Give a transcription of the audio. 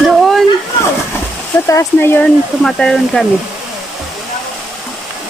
Doon, sa taas na yon, tumatalon kami.